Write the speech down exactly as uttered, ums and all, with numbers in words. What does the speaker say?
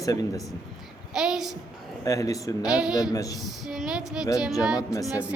Mezhebindesin. Ehl, Ehli sünnet vel Ehl mezhep. sünnet ve cemaat Vel cemaat mezhebi.